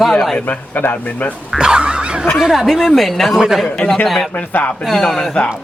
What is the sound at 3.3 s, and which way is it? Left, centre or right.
Speech, centre.